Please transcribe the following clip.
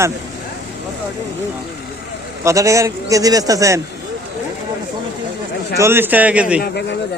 কত টাকার কেজি বেচতেছেন? 40 টাকা কেজি।